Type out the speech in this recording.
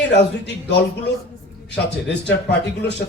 রাজনৈতিক দলগুলোর সাথে, রেজিস্টার্ড পার্টিগুলোর সাথে।